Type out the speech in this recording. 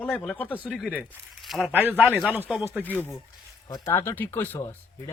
বলে বলে কত চুরি করে আমার বাইরে জানে, জানোস তো অবস্থা কি হবো। তা তো ঠিক কইছস।